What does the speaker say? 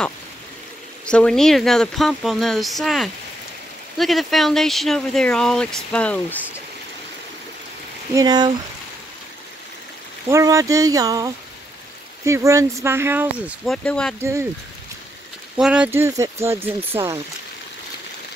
So we need another pump on the other side. Look at the foundation over there all exposed. You know, what do I do, y'all? If he runs my houses, what do I do? What do I do if it floods inside?